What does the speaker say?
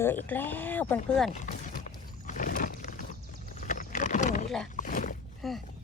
ออีกแล้วเพื่อนๆ เห็ดผึ้งอีกแล้ว